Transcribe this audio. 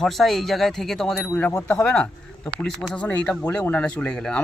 ভরসায় এই জায়গায় থেকে তোমাদের নিরাপত্তা হবে না। তো পুলিশ প্রশাসন এইটা বলে ওনারা চলে গেলেন।